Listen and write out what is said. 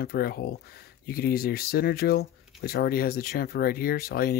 Chamfer a hole. You could use your center drill, which already has the chamfer right here, so all you need